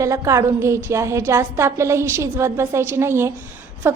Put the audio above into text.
आपल्याला काढून घ्यायची आहे. जास्त आपल्याला ही शिजवत बसायची नाही आहे. फक्त.